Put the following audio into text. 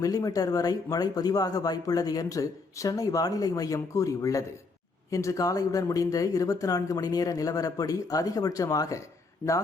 Millimetre வரை மழை பதிவாக வாய்ப்புள்ளது என்று சென்னை வானிலை மையம் கூறியுள்ளது. இன்று காலையுடன் முடிந்த 24 மணி நேர நிலவரப்படி அதிகபட்சமாக.